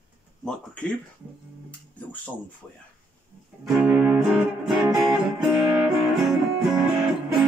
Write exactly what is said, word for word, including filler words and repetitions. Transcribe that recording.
Microcube, little song for you.